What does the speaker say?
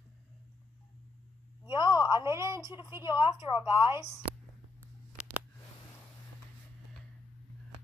Yo, I made it into the video after all, guys.